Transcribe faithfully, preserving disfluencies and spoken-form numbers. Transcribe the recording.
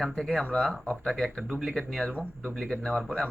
এখান থেকে আমরা অফটাকে একটা ডুপ্লিকেট নিয়ে আসবো। ডুপ্লিকেট নেওয়ার পরে।